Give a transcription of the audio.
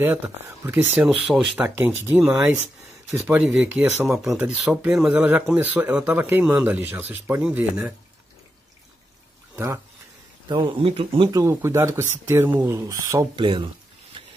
Porque esse ano o sol está quente demais. Vocês podem ver que essa é uma planta de sol pleno, mas ela já começou, ela estava queimando ali já, vocês podem ver, né? Tá? Então, muito, muito cuidado com esse termo sol pleno.